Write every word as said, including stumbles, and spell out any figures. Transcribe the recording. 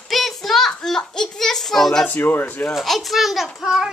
But it's not. It's just from Oh, that's the, yours, yeah. It's from the party.